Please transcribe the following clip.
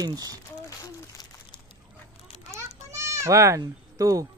One, two.